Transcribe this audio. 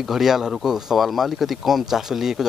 घडियालहरूको सवालमा अलिकति कम चासो लिएको।